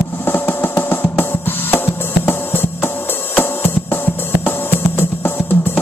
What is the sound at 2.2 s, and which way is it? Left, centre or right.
Music, left.